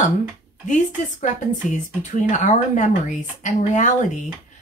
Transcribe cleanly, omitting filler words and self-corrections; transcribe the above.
These discrepancies between our memories and reality